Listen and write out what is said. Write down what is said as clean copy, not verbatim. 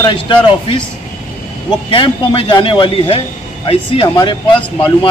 Registrar office वो camp में जाने वाली है, ऐसी हमारे पास मालूमात।